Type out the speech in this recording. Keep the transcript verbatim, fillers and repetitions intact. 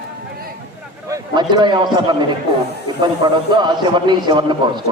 మధ్యలో ఏ అవసరం మీరు ఎక్కువ ఇబ్బంది పడొద్దు. ఆ చివరిని ఈ చివరిని పోసుకో.